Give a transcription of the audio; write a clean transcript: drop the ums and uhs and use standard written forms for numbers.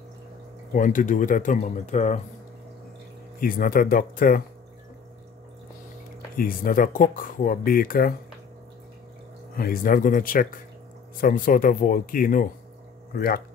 want to do with a thermometer. He's not a doctor. He's not a cook or a baker. And he's not going to check some sort of volcano react.